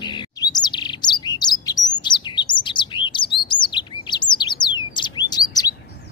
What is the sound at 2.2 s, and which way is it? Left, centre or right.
Chirp, centre.